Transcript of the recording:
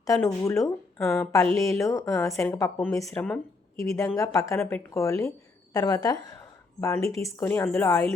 నువ్వులు, పల్లీలు, శనగపప్పు మిశ్రమం ఈ విధంగా పక్కన పెట్టుకోవాలి. తర్వాత బాండి తీసుకొని అందులో ఆయిల్.